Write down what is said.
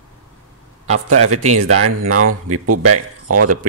After everything is done, now we put back all the